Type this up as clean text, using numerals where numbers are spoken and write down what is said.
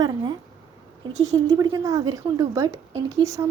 പറഞ്ഞത് എനിക്ക് ഹിന്ദി പഠിക്കണമെന്ന് ആഗ്രഹമുണ്ട്, ബട്ട് എനിക്ക്.